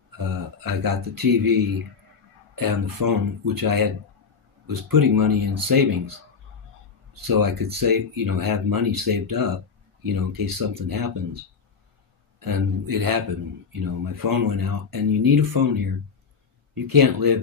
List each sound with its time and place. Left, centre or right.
0.1 s speech: right
7.2 s speech: right